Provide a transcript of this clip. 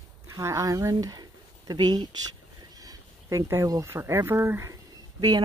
High Island, the beach. I think they will forever be in